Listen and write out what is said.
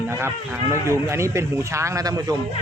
นะครับหางนกยูงอันนี้เป็นหูช้างนะท่านผู้ชม